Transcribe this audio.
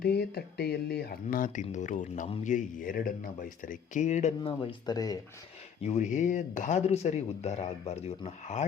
ಒಂದೇ ತಟ್ಟೆಯಲ್ಲಿ ಅನ್ನ ತಿಂದವರು ನಮಗೆ ಎರಡನ್ನು ಬಯಸ್ತಾರೆ, ಕೇಡನ್ನು ಬಯಸ್ತಾರೆ. ಇವ್ರು ಹೇಗಾದರೂ ಸರಿ ಉದ್ಧಾರ ಆಗಬಾರ್ದು, ಇವ್ರನ್ನ ಹಾಳು.